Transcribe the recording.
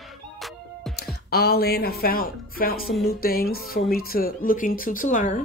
All in, I found some new things for me to look into to learn.